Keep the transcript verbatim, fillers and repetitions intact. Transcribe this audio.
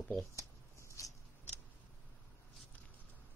Purple.